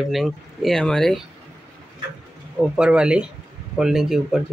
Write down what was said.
Evening. ये हमारे ऊपर वाली फोल्डिंग के ऊपर।